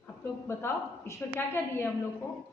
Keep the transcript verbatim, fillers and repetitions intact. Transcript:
आप लोग बताओ, ईश्वर क्या क्या दिए हम लोग को?